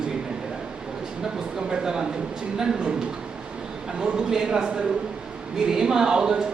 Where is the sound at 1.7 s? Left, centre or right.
Centre.